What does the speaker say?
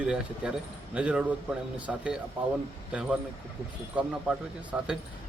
રહ્યા છે, ત્યારે નજર હળવદ પણ એમની સાથે આ પાવન તહેવારને ખૂબ ખૂબ શુભકામના પાઠવે છે. સાથે જ.